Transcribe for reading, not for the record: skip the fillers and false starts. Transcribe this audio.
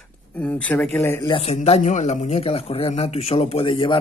Se ve que le hacen daño en la muñeca las correas NATO y solo puede llevar.